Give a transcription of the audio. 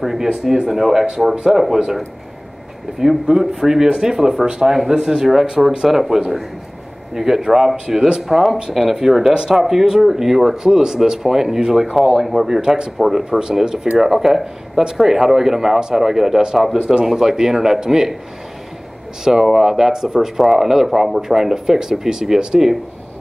FreeBSD is the no Xorg setup wizard. If you boot FreeBSD for the first time, this is your Xorg setup wizard. You get dropped to this prompt, and if you're a desktop user, you are clueless at this point and usually calling whoever your tech support person is to figure out, okay, that's great. How do I get a mouse? How do I get a desktop? This doesn't look like the internet to me. So that's the first another problem we're trying to fix through PCBSD.